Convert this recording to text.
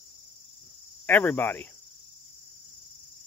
Everybody.